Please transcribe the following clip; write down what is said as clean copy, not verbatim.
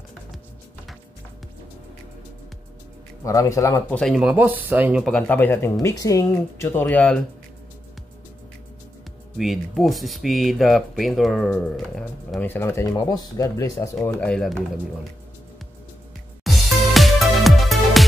Maraming salamat po sa inyo mga boss sa inyong pagantabay sa ating mixing tutorial with Boost Speed Painter. Ayan. Maraming salamat sa inyo mga boss. God bless us all. I love you, love you all.